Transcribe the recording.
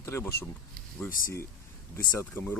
Треба, щоб ви всі десятками.